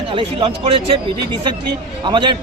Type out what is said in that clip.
LIC launch করেছে very recently আমাদের।